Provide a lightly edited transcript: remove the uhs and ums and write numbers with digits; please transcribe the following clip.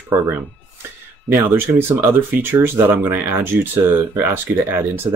Program. Now, there's going to be some other features that I'm going to add you to, or ask you to add into